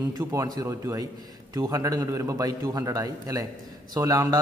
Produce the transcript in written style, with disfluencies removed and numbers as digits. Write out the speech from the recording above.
Into 0.02 ആയി. 200 ഇങ്ങോട്ട് വരുമ്പോൾ ബൈ 200 ആയി, അല്ലേ? So lambda.